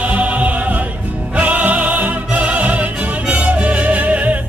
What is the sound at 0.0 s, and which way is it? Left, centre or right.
Music, right.